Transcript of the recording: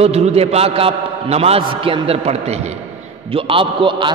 जो दुरूद पाक आप नमाज के अंदर पढ़ते हैं, जो आपको।